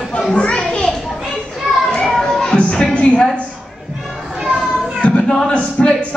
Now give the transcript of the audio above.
The Stinky Heads. The Banana Splits.